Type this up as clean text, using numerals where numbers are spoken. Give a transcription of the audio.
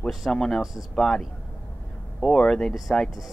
with someone else's body, or they decide to